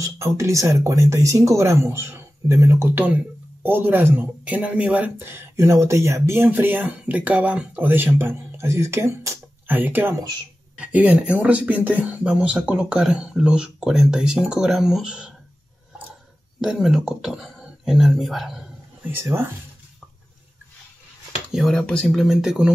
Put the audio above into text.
A utilizar 45 gramos de melocotón o durazno en almíbar y una botella bien fría de cava o de champán. Así es que, allá que vamos. Y bien, en un recipiente vamos a colocar los 45 gramos del melocotón en almíbar. Ahí se va. Y ahora pues simplemente con un